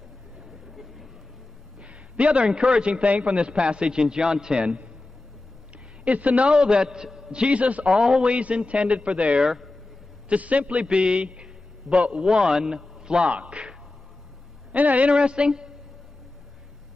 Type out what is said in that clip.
The other encouraging thing from this passage in John 10 is to know that Jesus always intended for there to simply be but one flock. Isn't that interesting?